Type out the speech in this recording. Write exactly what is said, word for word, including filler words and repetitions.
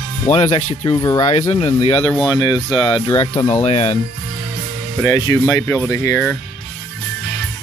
One is actually through Verizon and the other one is uh, direct on the LAN. But as you might be able to hear,